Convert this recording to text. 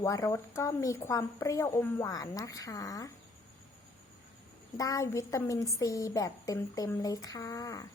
วรสก็มีความเปรี้ยวอมหวานนะคะ ได้วิตามินซีแบบเต็มๆเลยค่ะ